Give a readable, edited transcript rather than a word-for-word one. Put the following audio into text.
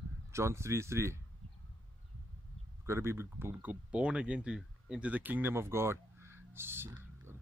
John 3:3. You've got to be born again to enter the kingdom of God.